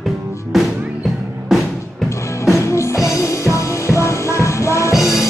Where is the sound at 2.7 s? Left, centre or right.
Left.